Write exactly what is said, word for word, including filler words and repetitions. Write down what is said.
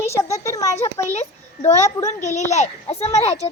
हे शब्द तर माझ्या पहिलेच डोळ्यापुढून गेलेले आहे असं मला ह्याच्यात.